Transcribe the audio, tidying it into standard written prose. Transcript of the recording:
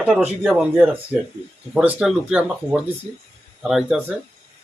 একটা রশি দিয়া বান্ধিয়া রাখছি আর কি। ফরেস্টের লোককে আমরা খবর দিছি, তারা আইতাছে।